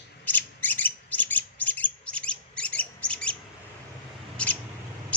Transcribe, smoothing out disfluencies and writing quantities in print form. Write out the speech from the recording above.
(no speech)